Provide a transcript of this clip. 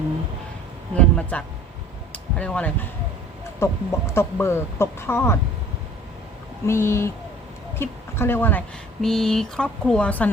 เงินมาจาก เขาเรียกว่าอะไร ตกเบิก ตกทอด มี ที่เขาเรียกว่าอะไร มีครอบครัวส